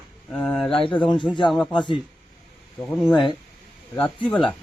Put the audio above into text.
রায়টা যখন শুনছি আমরা ফাঁসি, তখন উনি রাত্রিবেলা।